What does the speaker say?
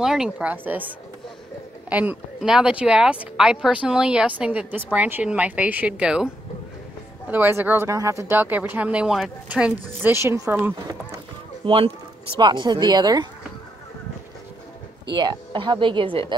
Learning process. And now that you ask, I personally, yes, think that this branch in my face should go. Otherwise, the girls are going to have to duck every time they want to transition from one spot to the other. Yeah. How big is it, though?